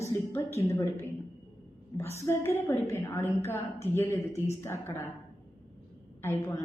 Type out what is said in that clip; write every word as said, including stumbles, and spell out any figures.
Slip అయి కింద పడిపోయాను. బస్సు దగ్గరే పడిపోయాను. ఆడు ఇంకా తీయలేదు, తీస్తే అక్కడ అయిపోను.